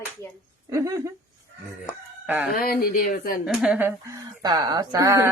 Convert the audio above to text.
เขียน นี่เด้ ค่ะ เออ นี่เดียวซั่น ค่ะ เอาสา